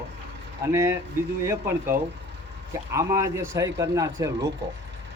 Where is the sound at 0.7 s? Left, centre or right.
Centre.